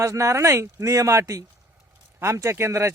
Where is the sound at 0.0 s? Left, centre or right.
Right.